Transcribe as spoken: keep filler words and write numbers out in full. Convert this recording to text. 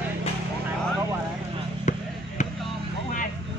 Bốn hai.